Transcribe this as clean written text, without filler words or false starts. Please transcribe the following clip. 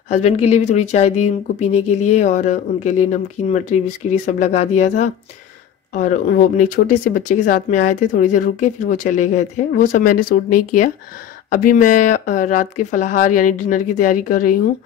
Husband के लिए भी थोड़ी चाय दी उनको पीने के लिए, और उनके लिए नमकीन मटरी बिस्किट ये सब लगा दिया था। और वो अपने छोटे से बच्चे के साथ में आए थे, थोड़ी देर रुके फिर वो चले गए थे। वो सब मैंने सूट नहीं किया। अभी मैं रात के फलाहार यानी डिनर की तैयारी कर रही हूँ।